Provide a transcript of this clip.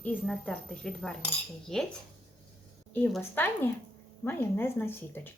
Із натертих відварених яєць. І востаннє майонезна сіточка.